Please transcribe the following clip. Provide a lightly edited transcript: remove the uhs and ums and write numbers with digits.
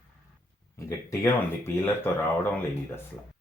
గట్టిగా ఉంది, పీలర్తో రావడం లేదు ఇది అసలు.